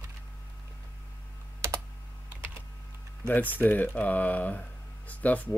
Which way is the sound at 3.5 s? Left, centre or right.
Left.